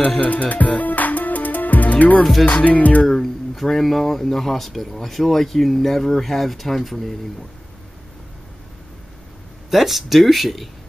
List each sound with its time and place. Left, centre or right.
0.2 s music: left
3.1 s speech: centre
9.7 s speech: centre